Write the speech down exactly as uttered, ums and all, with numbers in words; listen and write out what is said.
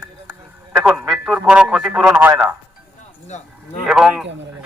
দেখুন, মৃত্যুর কোনো ক্ষতিপূরণ হয় না এবং।